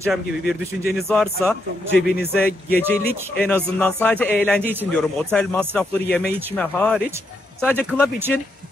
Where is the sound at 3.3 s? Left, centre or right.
Centre.